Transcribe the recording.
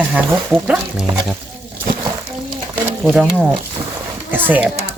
หาหกปุกเนาะ แม่นครับ ปูดองเฮากระแสบ